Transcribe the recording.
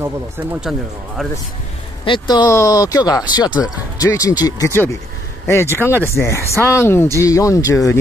スノーボード専門チャンネルのあれです。今日が4月11日月曜日、時間がですね、3時42